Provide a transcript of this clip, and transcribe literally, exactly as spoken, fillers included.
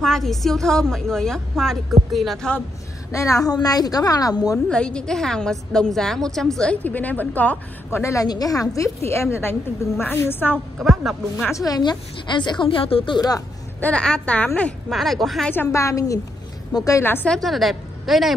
Hoa thì siêu thơm mọi người nhé, hoa thì cực kỳ là thơm. Đây là hôm nay thì các bác là muốn lấy những cái hàng mà đồng giá một trăm rưỡi thì bên em vẫn có. Còn đây là những cái hàng vi ai pi thì em sẽ đánh từng từng mã như sau. Các bác đọc đúng mã cho em nhé. Em sẽ không theo thứ tự đâu ạ. Đây là A tám này, mã này có hai trăm ba mươi nghìn. Một cây lá xếp rất là đẹp. Cây này.